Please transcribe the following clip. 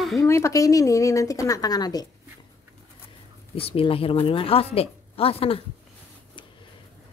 Ini mau pakai ini nih, ini nanti kena tangan adek. Bismillahirrahmanirrahim. Awas, Dek. Awas sana.